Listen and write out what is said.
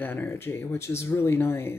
energy, which is really nice.